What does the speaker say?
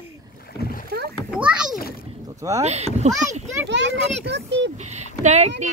Why? Tot waar? Why? 30. 30.